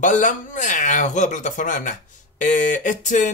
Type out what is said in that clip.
Badlands, juego de plataforma, nah. Este